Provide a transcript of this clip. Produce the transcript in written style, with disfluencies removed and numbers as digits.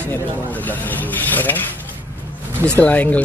Ini tuh, ya kan? Ini setelah angle.